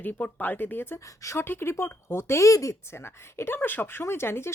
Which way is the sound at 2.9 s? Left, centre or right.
Left.